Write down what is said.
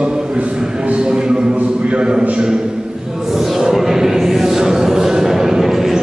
Koji su pozvani na gospu Jagančevu. Gospodine, nisam dostojan.